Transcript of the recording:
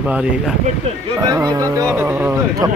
İtibariyle.